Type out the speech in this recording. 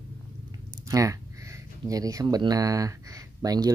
Ha, giờ đi khám bệnh bạn.